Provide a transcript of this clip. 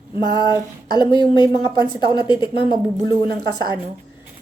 Alam mo yung may mga pansit ako natitikman, mabubulunan ka sa ano.